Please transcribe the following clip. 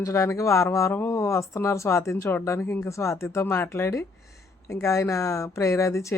వారం వారం వస్తున్నారు స్వాతిని చూడడానికి. ఇంకా స్వాతితో మాట్లాడి ఇంకా ఆయన ప్రేయర్ అది.